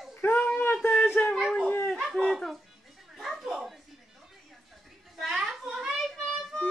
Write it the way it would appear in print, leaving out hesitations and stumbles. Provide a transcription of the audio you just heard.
¿Cómo está ese muñequito? Papo. Papo, ay, Papo.